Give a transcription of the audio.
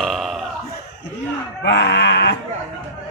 Bah.